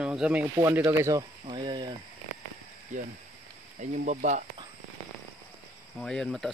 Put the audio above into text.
Sa may upuan dito guys, oh. Oh, ayan, ayan. Yan. Ayun yung baba. Oh, ayan, mataas.